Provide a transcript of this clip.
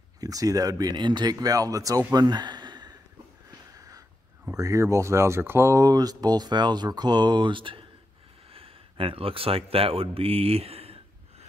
You can see that would be an intake valve that's open. Over here, both valves are closed. Both valves were closed. And it looks like that would be